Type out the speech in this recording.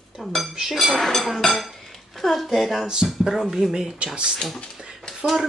To mam przygotowane, a teraz robimy ciasto. W formie.